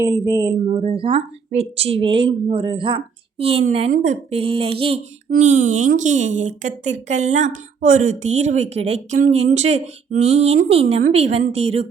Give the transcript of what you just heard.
வேல் முருகா, வெற்றிவேல் முருகா. என் அன்பு பிள்ளையே, நீ ஏங்கிய ஏக்கத்திற்கெல்லாம் ஒரு தீர்வு கிடைக்கும் என்று நீ என்னை நம்பி வந்திருக்கும்.